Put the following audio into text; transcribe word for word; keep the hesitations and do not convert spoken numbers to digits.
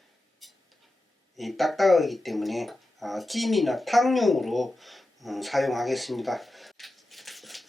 이 딱딱하기 때문에 아, 찜이나 탕용으로 음, 사용하겠습니다.